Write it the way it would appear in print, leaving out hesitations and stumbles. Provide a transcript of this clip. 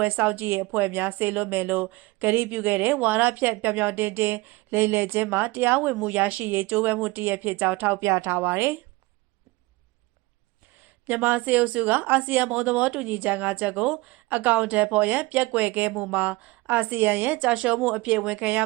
စောင့်ကြည့်ရေးအဖွဲ့များစေလွှတ်မယ်လို့ကတိပြုခဲ့တဲ့ဝါဒဖြန့်ပြောင်ပြောင်တင်းတင်းလိမ်လည်ခြင်းမှာတရားဝင်မှုရရှိရေးကြိုးပမ်းမှုတစ်ရပ်ဖြစ်ကြောင်းထောက်ပြထားပါတယ်။မြန်မာစစ်အုပ်စုကအာဆီယံဘုံသဘောတူညီချက်၅ချက်ကိုအကောင်အထည်ဖော်ရန်ပျက်ကွယ်ခဲ့မှုမှာအာဆီယံရဲ့ကျရှုံးမှုအဖြစ်ဝန်ခံရ